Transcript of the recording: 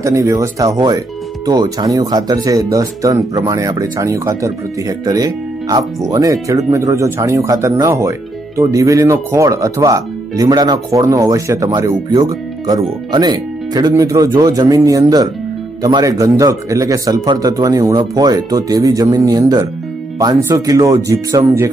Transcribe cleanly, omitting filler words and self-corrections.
ખાતરની વ્યવસ્થા હોય તો છાણિયું ખાતર છે 10 ટન પ્રમાણે આપણે છાણિયું ખાતર પ્રતિ હેક્ટરે આપવું. અને ખેડૂત મિત્રો, જો છાણિયું ખાતર ન હોય તો દિવેલીનો ખોળ અથવા લીમડાના ખોળનો અવશ્ય તમારે ઉપયોગ કરવો. અને ખેડૂત મિત્રો, જો જમીનની અંદર તમારે ગંધક એટલે કે સલ્ફર તત્વની ઉણપ હોય તો તેવી જમીનની અંદર 500 કિલો જીપ્સમ જે